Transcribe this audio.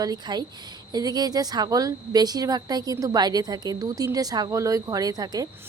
খাই। এদিকে এই যে ছাগল বেশিরভাগটাই কিন্তু বাইরে থাকে, দু তিনটে ছাগল ওই ঘরে থাকে।